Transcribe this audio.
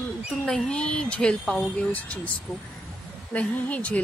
तुम नहीं झेल पाओगे उस चीज़ को, नहीं ही झेल।